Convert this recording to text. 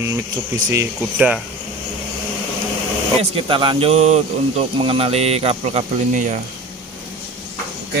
Mitsubishi Kuda. Oke, kita lanjut untuk mengenali kabel-kabel ini ya. Oke,